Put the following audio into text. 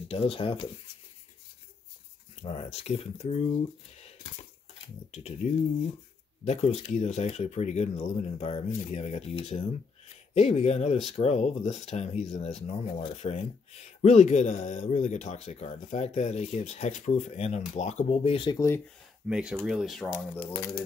It does happen. All right, skipping through. Necrosquito is actually pretty good in the limited environment if you haven't got to use him. Hey, we got another Skrelv, but this time he's in his normal art frame. Really good toxic card. The fact that it gives hexproof and unblockable, basically, makes it really strong in the limited.